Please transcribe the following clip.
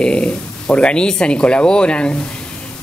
Organizan y colaboran.